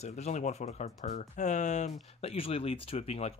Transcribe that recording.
There's only one photo card per. That usually leads to it being like